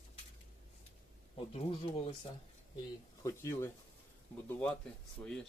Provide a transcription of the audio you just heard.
Одружувалися і хотіли будувати своє.